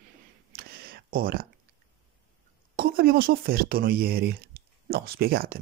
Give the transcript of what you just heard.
Ora, come abbiamo sofferto noi ieri? No, spiegatemi.